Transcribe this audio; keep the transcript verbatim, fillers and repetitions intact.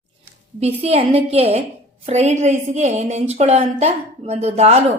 ಬಿಸಿ ಅನ್ನಕ್ಕೆ, ಫ್ರೈಡ್ ರೈಸ್ಗೆ ನೆಂಚ್ಕೊಳ್ಳೋ ಅಂಥ ಒಂದು ದಾಲು.